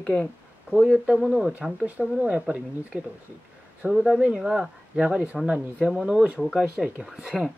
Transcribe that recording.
験、こういったものをちゃんとしたものをやっぱり身につけてほしい。そのためには、やはりそんな偽物を紹介しちゃいけません。